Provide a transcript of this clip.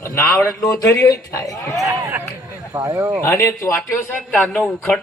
ના આવડે એટલે લોધરીયો થાય. અને ચોટ્યો છે ને તારનો ઉખડ.